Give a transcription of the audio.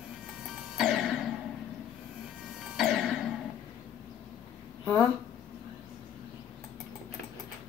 Huh?